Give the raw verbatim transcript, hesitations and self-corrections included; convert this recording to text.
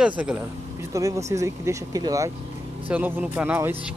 Beleza, galera? Pedir também vocês aí que deixem aquele like. Se é novo no canal aí, se